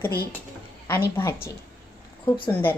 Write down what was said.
भाकरी आणि भाजी खूप सुंदर.